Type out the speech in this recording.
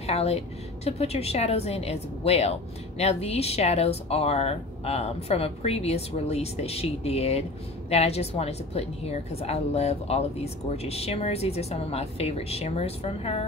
Palette to put your shadows in as well. Now these shadows are from a previous release that she did that I just wanted to put in here because I love all of these gorgeous shimmers. These are some of my favorite shimmers from her.